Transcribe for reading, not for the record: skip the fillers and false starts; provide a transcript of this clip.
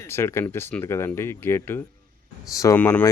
Side కనిపిస్తుంది కదండి gate. So మనమై.